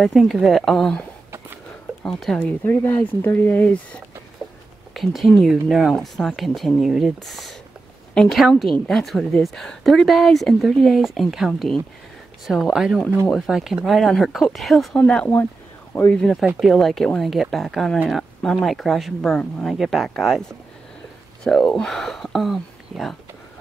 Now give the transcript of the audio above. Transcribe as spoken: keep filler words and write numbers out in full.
I think of it, I'll, I'll tell you. thirty bags in thirty days. Continued. No, it's not continued. It's and counting. That's what it is. thirty bags in thirty days and counting. So I don't know if I can ride on her coattails on that one, or even if I feel like it when I get back. I might not, I might crash and burn when I get back, guys. So, um, yeah.